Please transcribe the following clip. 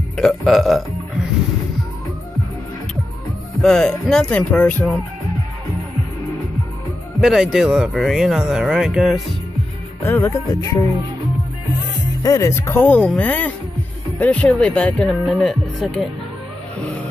But nothing personal. But I do love her, you know that, right, guys? Oh, look at the tree. It is cold, man. But she'll be back in a minute, a second.